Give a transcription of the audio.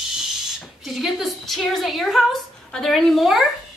Did you get the chairs at your house? Are there any more?